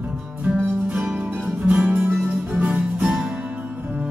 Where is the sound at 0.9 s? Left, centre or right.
Right.